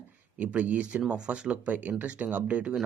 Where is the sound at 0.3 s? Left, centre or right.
Right.